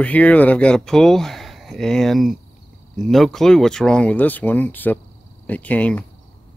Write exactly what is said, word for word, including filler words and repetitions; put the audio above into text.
Here that I've got to pull, and no clue what's wrong with this one, except it came.